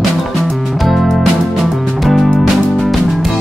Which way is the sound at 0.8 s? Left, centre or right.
Centre.